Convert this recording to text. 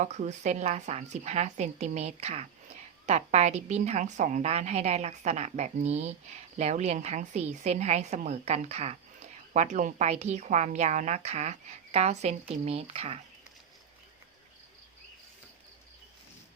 ก็คือเส้นละ 35 เซนติเมตรค่ะ ตัดปลายริบบิ้นทั้งสองด้านให้ได้ลักษณะแบบนี้ แล้วเรียงทั้ง 4 เส้นให้เสมอกันค่ะ วัดลงไปที่ความยาวนะคะ 9 เซนติเมตรค่ะ